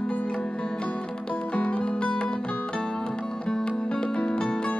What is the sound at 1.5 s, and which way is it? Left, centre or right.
Music, left.